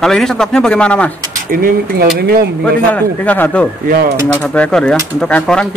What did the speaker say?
Kalau ini stoknya bagaimana Mas? Ini tinggal ini Om, tinggal satu. Tinggal satu? Iya. Tinggal satu ekor ya. Untuk ekoran